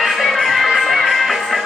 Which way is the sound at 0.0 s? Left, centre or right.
Centre.